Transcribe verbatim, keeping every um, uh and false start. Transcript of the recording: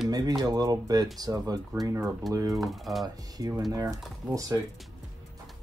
Maybe a little bit of a green or a blue uh, hue in there. We'll see.